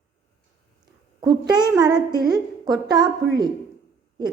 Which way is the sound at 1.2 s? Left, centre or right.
Centre.